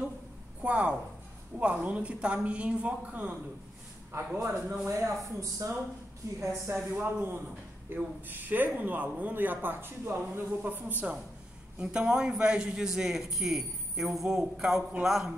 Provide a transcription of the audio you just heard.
Qual? O aluno que está me invocando. Agora, não é a função que recebe o aluno. Eu chego no aluno e a partir do aluno eu vou para a função. Então, ao invés de dizer que eu vou calcular